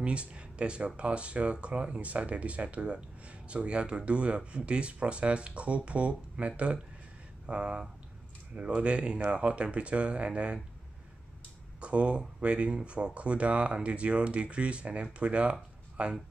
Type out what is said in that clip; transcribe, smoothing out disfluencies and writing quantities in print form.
Means there's a partial clot inside the desaturant. So we have to do this process cold pour method, load it in a hot temperature and then cool, waiting for cool down until 0 degrees, and then put up.